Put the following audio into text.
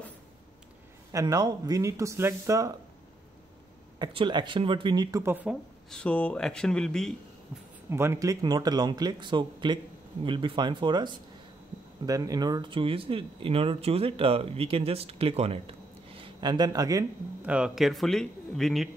And now we need to select the actual action what we need to perform. So action will be one click, not a long click. So click will be fine for us. Then in order to choose it, we can just click on it. And then again, carefully we need